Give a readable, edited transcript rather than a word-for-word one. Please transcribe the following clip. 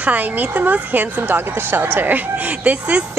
Hi, meet the most handsome dog at the shelter. This is